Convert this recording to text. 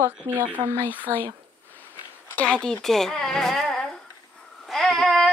Woke me up from my sleep. Daddy did.